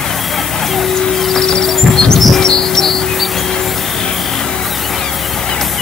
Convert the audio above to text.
(no speech)